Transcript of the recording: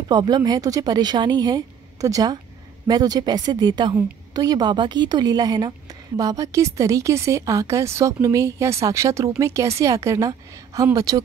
Problem है, तुझे परेशानी है तो जा, मैं तुझे पैसे देता हूँ। तो ये बाबा की ही तो लीला है ना। बाबा किस तरीके से आकर स्वप्न में या साक्षात रूप में कैसे आकर ना हम बच्चों।